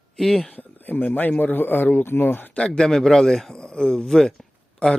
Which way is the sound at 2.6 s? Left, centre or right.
Centre.